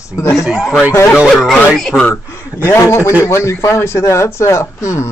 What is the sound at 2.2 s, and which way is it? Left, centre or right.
Speech, left.